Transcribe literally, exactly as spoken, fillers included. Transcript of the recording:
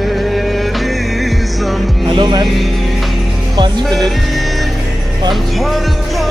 Hello ma'am, punch please, punch.